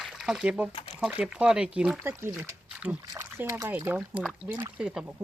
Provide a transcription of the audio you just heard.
เฮาเก็บบ่เฮาเก็บพ่อได้กิน ก็จะกินแช่ไว้เดี๋ยวมือเว้นซื้อตะบก